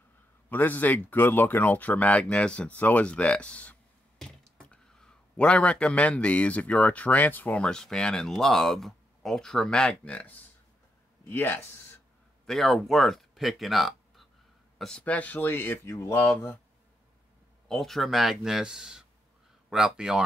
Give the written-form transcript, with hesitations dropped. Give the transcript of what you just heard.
But this is a good-looking Ultra Magnus, and so is this. Would I recommend these if you're a Transformers fan and love Ultra Magnus? Yes, they are worth picking up, especially if you love Ultra Magnus without the arm.